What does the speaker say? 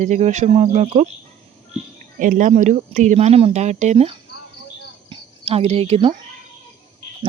വിഷമങ്ങൾക്കും എല്ലാം ഒരു തീരുമാനമുണ്ടാകട്ടെ എന്ന് ആഗ്രഹിക്കുന്നു.